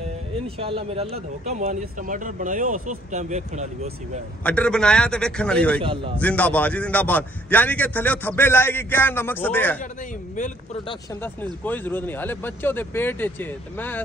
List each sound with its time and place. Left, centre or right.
0.6 s speech: right
4.4 s a man's voice: centre
5.8 s speech: right
6.1 s a man's voice: centre
11.6 s a man's voice: centre